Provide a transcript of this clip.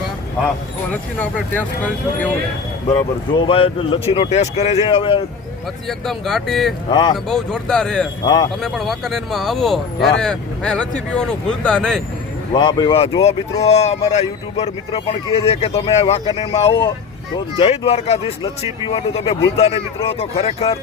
હા. હવે લસ્સીનો આપણે ટેસ્ટ કરીશું કેવો છે. બરાબર. જો ભાઈ, લચ્છીનો ટેસ્ટ કરે છે હવે. લસ્સી એકદમ ઘાટી અને બહુ જોરદાર છે. તમે પણ વાંકાનેરમાં આવો ત્યારે અહીંયા લસ્સી પીવાનું ભૂલતા નહીં. વાહ ભાઈ વાહ. જો મિત્રો, અમારા યુટ્યુબર મિત્ર પણ કહે છે કે તમે વાંકાનેરમાં આવો તો જય દ્વારકાધીશ લચ્છી પીવાનું તમે ભૂલતા નહીં મિત્રો. તો ખરેખર.